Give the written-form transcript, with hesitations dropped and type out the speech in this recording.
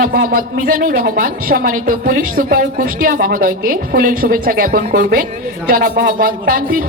মোহাম্মদ মিজানুর রহমান, সম্মানিত police super Kushtia মহোদয়কে ফুলেল শুভেচ্ছা জ্ঞাপন করবেন জনাব মোহাম্মদ তানভীর।